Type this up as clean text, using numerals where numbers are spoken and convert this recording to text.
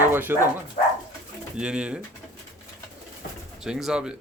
Başladı ama yeni yeni. Cengiz abi.